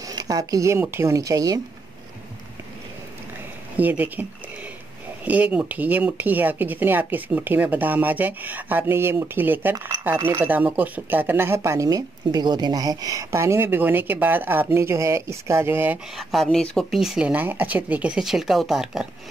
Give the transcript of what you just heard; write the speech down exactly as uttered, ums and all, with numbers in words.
आपकी ये मुट्ठी होनी चाहिए। ये देखें, एक मुट्ठी, ये मुट्ठी है आपकी, जितने आपकी इस मुट्ठी में बादाम आ जाए आपने ये मुट्ठी लेकर आपने बादामों को क्या करना है, पानी में भिगो देना है। पानी में भिगोने के बाद आपने जो है इसका जो है आपने इसको पीस लेना है अच्छे तरीके से छिलका उतार कर।